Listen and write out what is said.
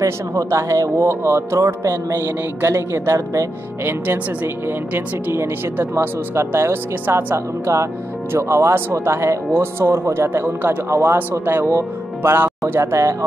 Patient होता है वो थ्रोट पेन में यानी गले के दर्द में इंटेंसिटी यानी शिद्दत महसूस करता है। उसके साथ साथ उनका जो आवाज़ होता है वो शोर हो जाता है, उनका जो आवाज़ होता है वो बड़ा हो जाता है।